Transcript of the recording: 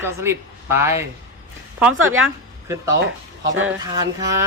จอสลิดไป พร้อมเสิร์ฟยัง ขึ้นโต๊ะพร้อมรับประทานค่ะ